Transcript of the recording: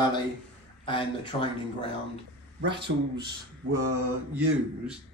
Valley and the training ground. Rattles were used.